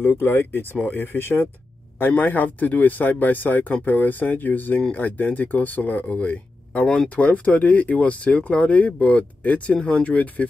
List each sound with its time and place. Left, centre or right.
0.0 s speech: left